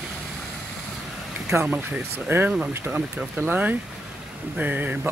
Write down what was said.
כיכר מלכי ישראל, והמשטרה מתקרבת אליי.